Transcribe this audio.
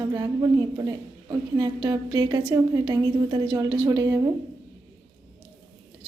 রাখবো, নিয়ে পরে ওইখানে একটা ব্রেক আছে, ওখানে টাঙিয়ে দেবো, তাহলে জলটা ঝরে যাবে।